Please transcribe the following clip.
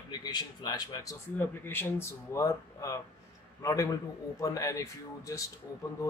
Application flashback. So few applications were not able to open, and if you just open those